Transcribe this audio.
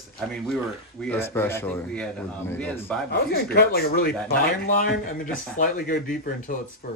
I mean, I think we had imbibed. I was gonna cut like a really fine line and then just slightly go deeper until it's